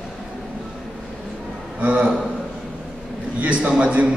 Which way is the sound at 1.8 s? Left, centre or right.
Right.